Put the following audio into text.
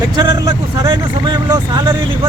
లెక్చరర్లకు సరైన సమయంలో సాలరీలు.